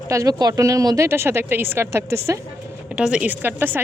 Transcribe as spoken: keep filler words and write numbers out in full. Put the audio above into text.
এটা আসবে কটনের মধ্যে, এটার সাথে একটা স্কার্ট থাকতেছে। এটা হচ্ছে স্কার্টটা।